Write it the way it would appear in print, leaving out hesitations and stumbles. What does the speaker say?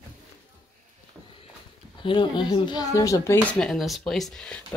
I don't know if there's a basement in this place, but